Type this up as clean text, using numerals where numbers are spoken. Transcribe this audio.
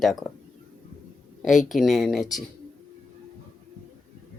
দেখো, এই কিনে এনেছি।